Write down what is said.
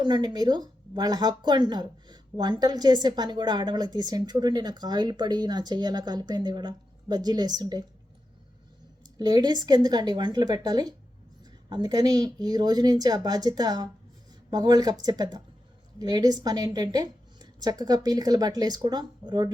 ఉండండి మీరు, వాళ్ళ హక్కు అంటున్నారు. వంటలు చేసే పని కూడా ఆడవాళ్ళకి తీసేయండి. చూడండి, నాకు ఆయిల్ పడి నా చెయ్యి అలా కలిపోయింది ఇవాళ బజ్జీలు వేస్తుంటే. లేడీస్కి ఎందుకండి వంటలు పెట్టాలి? అందుకని ఈ రోజు నుంచి ఆ బాధ్యత మగవాళ్ళకి అప్పచెప్పేద్దాం. లేడీస్ పని ఏంటంటే చక్కగా పీలికలు బట్టలు వేసుకోవడం, రోడ్లు.